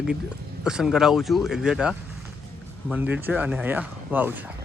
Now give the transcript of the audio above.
દર્શન કરાવું છું. એક્ઝેક્ટ આ મંદિર છે અને અહીંયા વાવ છે.